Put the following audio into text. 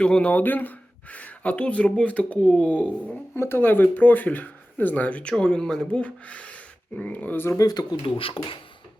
Всього на один. А тут зробив таку металевий профіль. Не знаю, від чого він у мене був. Зробив таку дужку.